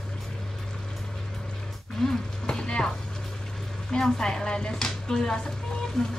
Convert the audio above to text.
พอดีแล้ว ไม่ต้องใส่อะไรเลย เกลือสักนิดนึง